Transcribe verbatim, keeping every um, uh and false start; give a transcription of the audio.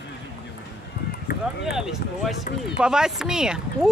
Сравнялись по восьми. По восьми.